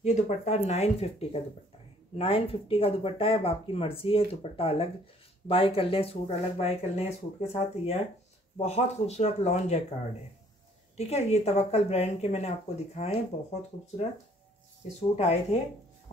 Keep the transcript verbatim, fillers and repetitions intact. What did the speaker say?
ये दुपट्टा nine fifty का दुपट्टा है, नाइन फिफ्टी का दुपट्टा है। अब आपकी मर्ज़ी है, दुपट्टा अलग बाय कर लें, सूट अलग बाय कर लें सूट के साथ। यह बहुत खूबसूरत लॉन जैकार्ड है, ठीक है। ये तवक्कल ब्रांड के मैंने आपको दिखाए, बहुत खूबसूरत ये सूट आए थे।